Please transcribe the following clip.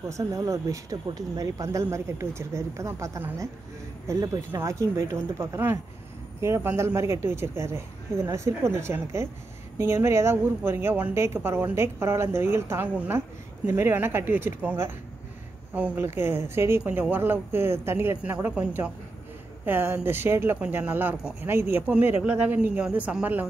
கோசம் மேலே ஒரு பெட்ஷீட்டை போட்டு இந்த மாதிரி பந்தல் மாதிரி கட்டி வச்சுருக்காரு. இப்போ தான் பார்த்தேன் நான். வெளில போயிட்டு வாக்கிங் போயிட்டு வந்து பார்க்குறேன், கீழே பந்தல் மாதிரி கட்டி வச்சுருக்காரு. இது நல்லா சிரிப்பு வந்துச்சு எனக்கு. நீங்கள் இந்த மாதிரி ஏதாவது ஊருக்கு போகிறீங்க, ஒன் டேக்கு பரவாயில்ல, இந்த வெயில் தாங்கும்னா இந்தமாரி வேணால் கட்டி வச்சுட்டு போங்க. உங்களுக்கு செடி கொஞ்சம் ஓரளவுக்கு தண்ணி கட்டினா கூட கொஞ்சம் இந்த ஷேடில் கொஞ்சம் நல்லாயிருக்கும். ஏன்னா இது எப்போவுமே ரெகுலராகவே நீங்கள் வந்து சம்மரில்.